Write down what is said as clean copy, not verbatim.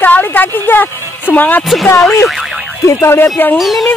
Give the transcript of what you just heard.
Sekali kakinya, semangat sekali. Kita lihat yang ini nih.